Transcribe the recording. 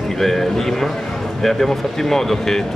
Stile LIM, e abbiamo fatto in modo che